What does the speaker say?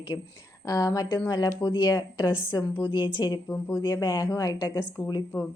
മറ്റൊന്നുമല്ല, പുതിയ ഡ്രസ്സും പുതിയ ചെരുപ്പും പുതിയ ബാഗുമായിട്ടൊക്കെ സ്കൂളിൽ പോകും.